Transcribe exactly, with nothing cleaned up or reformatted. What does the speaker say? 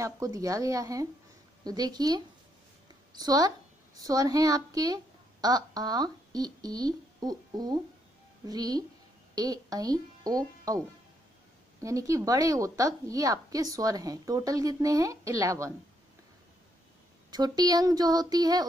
आपको दिया गया है। तो देखिए स्वर स्वर हैं आपके अ आ इ ई उ ऊ री ए ऐ ओ औ, यानी कि बड़े ओ तक ये आपके स्वर हैं। टोटल कितने हैं? इलेवन। छोटी अंग जो होती है।